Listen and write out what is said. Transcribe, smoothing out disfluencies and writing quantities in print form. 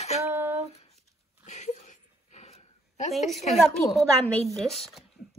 So, thanks for the people that made this.